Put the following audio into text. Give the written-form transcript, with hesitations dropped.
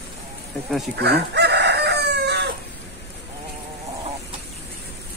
Ekta sikuru.